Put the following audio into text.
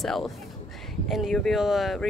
Self, and you will.